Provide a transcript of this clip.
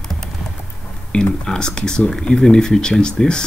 In ASCII. So even if you change this,